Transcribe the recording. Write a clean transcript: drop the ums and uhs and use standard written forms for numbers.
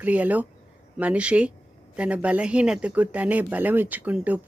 క్రియలో మనిషి తన బలహీనతకు తనే బలం ఇచ్చుకుంటూ.